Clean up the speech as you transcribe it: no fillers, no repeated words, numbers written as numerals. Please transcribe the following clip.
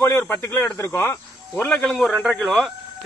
கோழி ஒரு 10 கிலோ எடுத்திருக்கோம். உருளைக்கிழங்கு ஒரு 2.5 கிலோ.